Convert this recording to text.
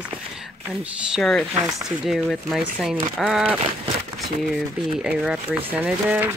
I'm sure it has to do with my signing up to be a representative.